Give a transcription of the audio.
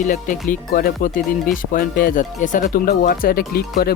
সিলেক্টে click করে প্রতিদিন 20 point পেয়ে যাচ্ছ। এছাড়া তোমরা হোয়াটসঅ্যাপে ক্লিক করে।